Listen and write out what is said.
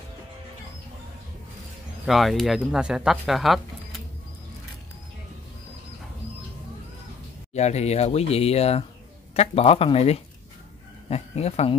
Rồi giờ chúng ta sẽ tách ra hết. Giờ thì quý vị cắt bỏ phần này đi. Này, những cái phần.